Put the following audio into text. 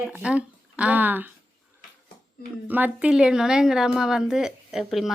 மத்தி இல்லைன்னொன்னே எங்களோட அம்மா வந்து எப்படி.